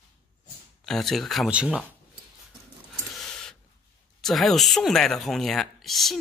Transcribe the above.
哎，这个看不清了。这还有宋代的铜钱，新。